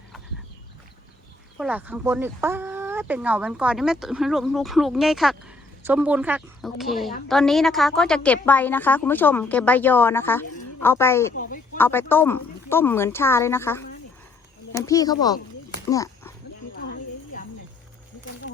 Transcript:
พวกหลักข้างบนอีกป้าดเป็นเงามันก่อนนี่แม่ลูกใหญ่คักสมบูรณ์คักโอเค ตอนนี้นะคะก็จะเก็บใบนะคะ คุณผู้ชมเก็บใบยอนะคะ เอาไปต้ม ต้มเหมือนชาเลยนะคะ เห็นพี่เขาบอกเนี่ย